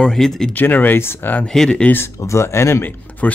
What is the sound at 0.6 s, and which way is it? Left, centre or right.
Speech, left.